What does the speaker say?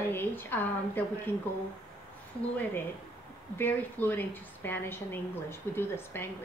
That we can go fluid, very fluid into Spanish and English. We do the Spanglish.